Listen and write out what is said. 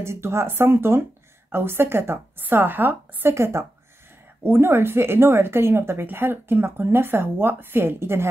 ضدها صمت أو سكت، صاح، سكت. ونوع الكلمة بطبيعة الحال كما قلنا فهو فعل. إذا.